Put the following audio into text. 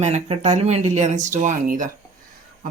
മെനക്കെട്ടാലും വേണ്ടില്ല എന്ന് വെച്ചിട്ട് വാങ്ങിയതാ.